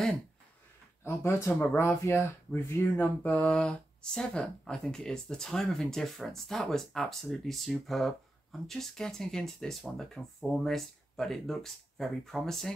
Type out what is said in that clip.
Then, Alberto Moravia, review number 7, I think it is, The Time of Indifference. That was absolutely superb. I'm just getting into this one, The Conformist, but it looks very promising.